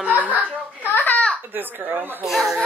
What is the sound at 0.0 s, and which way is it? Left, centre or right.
Chuckle, right.